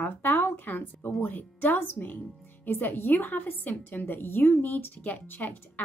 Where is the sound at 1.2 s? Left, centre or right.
Left.